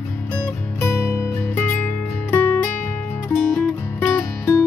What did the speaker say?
(no speech)